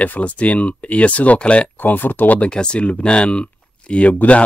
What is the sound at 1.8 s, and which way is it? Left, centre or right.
Speech, left.